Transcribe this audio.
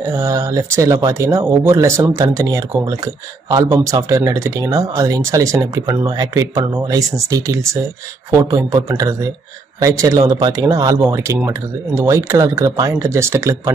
Left சைடில் பார்த்தீங்கன்னா ஒவ்வொரு லெசனும் தனித்தனியாக இருக்கும் உங்களுக்கு. ஆல்பம் சாஃப்ட்வேர்னு எடுத்துட்டிங்கன்னா அதில் இன்ஸ்டாலேஷன் எப்படி பண்ணணும், ஆக்டிவேட் பண்ணணும், licence details, photo import பண்ணுறது. ரைட் சைடில் வந்து பார்த்தீங்கன்னா ஆல்பம் ஒர்க்கிங் பண்ணுறது. இந்த ஒயிட் கலர் இருக்கிற பாயிண்ட்டை ஜஸ்ட்டு கிளிக்.